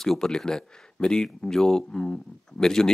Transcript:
के ऊपर लिखना है। मेरी जो।